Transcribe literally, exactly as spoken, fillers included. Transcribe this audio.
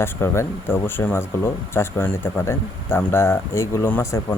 চাষ করবেন, তো অবশ্যই মাছগুলো চাষ করে নিতে পারেন। তা আমরা এইগুলো মাছের পোনা।